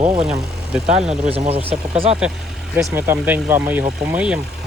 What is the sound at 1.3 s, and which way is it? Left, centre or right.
Speech, right.